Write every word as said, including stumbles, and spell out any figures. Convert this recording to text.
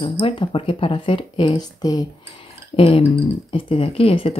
Dos vueltas, porque es para hacer este, eh, este de aquí, este.